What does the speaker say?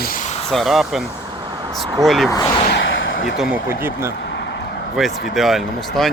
Царапин, сколів і тому подібне. Весь в ідеальному стані.